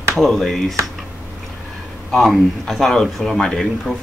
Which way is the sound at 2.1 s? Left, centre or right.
Centre.